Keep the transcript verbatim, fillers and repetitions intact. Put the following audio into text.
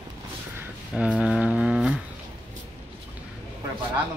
Ah. Preparando.